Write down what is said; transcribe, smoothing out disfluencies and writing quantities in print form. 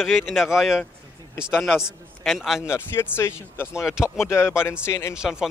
Gerät in der Reihe ist dann das N140, das neue Topmodell bei den 10 Inchern von